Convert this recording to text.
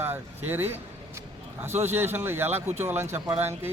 చేరి అసోసియేషన్లో ఎలా కూర్చోవాలని చెప్పడానికి.